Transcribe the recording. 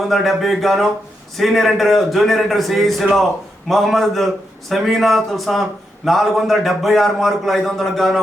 470 గాను, senior inter junior inter సిఈసిలో Mohammed Sameena తుల్సాన్ 476 మార్కులు 500 గాను.